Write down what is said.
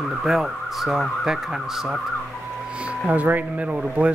The belt, so that kind of sucked. I was right in the middle of the blizzard.